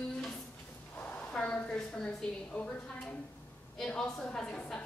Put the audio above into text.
Farm workers from receiving overtime. It also has exceptions.